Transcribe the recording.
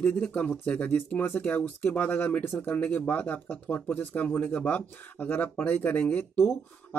धीरे धीरे कम होता जाएगा, जिसकी वजह से क्या है उसके बाद अगर मेडिटेशन करने के बाद आपका थॉट प्रोसेस कम होने के बाद अगर आप पढ़ाई करेंगे तो।